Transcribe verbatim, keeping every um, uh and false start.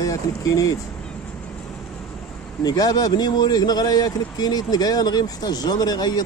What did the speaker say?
ياك نكينيت نقابا بني موريك نغرا ياك نكينيت نقايا نغي محتاج جنري غيط.